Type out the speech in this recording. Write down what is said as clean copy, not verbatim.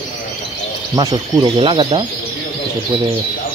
Más oscuro que el ágata, que se puede